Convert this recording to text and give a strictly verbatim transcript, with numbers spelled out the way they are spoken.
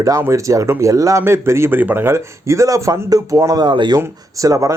விடாமுயற்சியாகட்டும், எல்லாமே பெரிய பெரிய படங்கள். இதில் ஃபண்டு போனதாலையும் சில படங்கள்.